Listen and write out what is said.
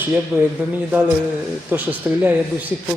Якби мені дали то, що стріляє, я би всіх.